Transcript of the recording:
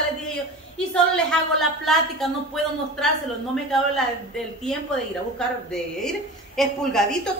Les dije yo, y solo les hago la plática, no puedo mostrárselo, no me cabe el tiempo de ir a buscar, de ir espulgadito.